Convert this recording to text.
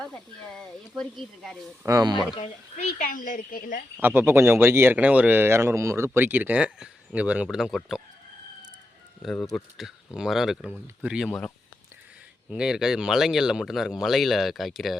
பொறுக்கிட்டு இருக்காரு. ஆமாம், ஃப்ரீ டைம்ல இருக்கையில அப்பப்போ கொஞ்சம் பொறுக்கி, ஏற்கனவே ஒரு 200-300 இது பொறுக்கியிருக்கேன். இங்கே பாருங்கள், இப்படி தான் கொட்டும். கொட்டு மரம் இருக்கு, நம்ம பெரிய மரம் இங்கேயும் இருக்காது. மலைங்களில் மட்டும்தான் இருக்கும், மலையில் காய்க்கிற.